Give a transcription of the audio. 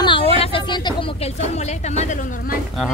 Ahora se siente como que el sol molesta más de lo normal. Ajá.